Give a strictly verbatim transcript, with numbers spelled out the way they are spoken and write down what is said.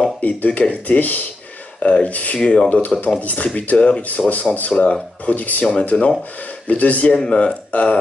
Et de qualité. Euh, il fut en d'autres temps distributeur, il se recentre sur la production maintenant. Le deuxième a